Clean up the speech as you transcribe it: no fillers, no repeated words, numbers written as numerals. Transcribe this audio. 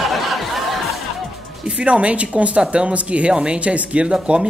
E finalmente constatamos que realmente a esquerda come